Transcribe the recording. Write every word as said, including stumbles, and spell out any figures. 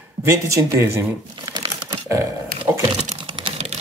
venti centesimi. Eh, ok.